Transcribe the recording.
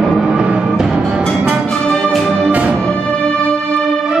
(no speech)